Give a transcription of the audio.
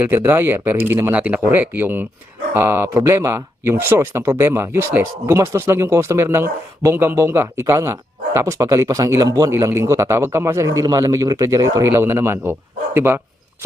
Filter dryer, pero hindi naman natin na-correct yung problema, yung source ng problema, useless. Gumastos lang yung customer ng bonggang-bongga, ika nga. Tapos pagkalipas ng ilang buwan, ilang linggo, tatawag ka, "Master, hindi lumalamig yung refrigerator, hilaw na naman." O, 'di ba?